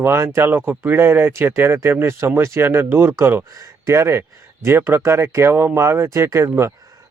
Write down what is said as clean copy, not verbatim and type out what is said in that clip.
વાહન ચાલકો પીડાઈ રહ્યા છે ત્યારે તેમની સમસ્યાને દૂર કરો. ત્યારે જે પ્રકારે કહેવામાં આવે છે કે